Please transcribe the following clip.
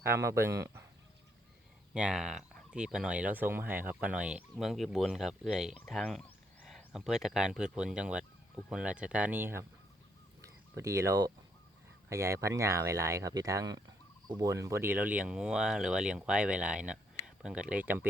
พามาเบิ่ง หญ้าที่ป้าหน่อยเราส่งมาให้ครับป้าหน่อยเมืองพิบูลครับเอื้อยทาง อำเภอตะการพืชผลจังหวัดอุบลราชธานีครับ พอดีเรา ขยายพันธุ์หญ้าไว้หลายครับอยู่ทางอุบลพอดีเราเลี้ยงงัวหรือว่าเลี้ยงควายไว้หลายนะเพิ่นก็เลยจำเป็น